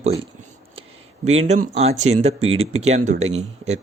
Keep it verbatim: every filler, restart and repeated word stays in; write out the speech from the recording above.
പോയി. വീണ്ടും ആ ചിന്ത പീഡിപ്പിക്കാൻ തുടങ്ങി.